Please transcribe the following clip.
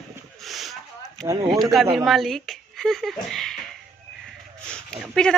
এই তো গাভীর মালিক। পিঠে।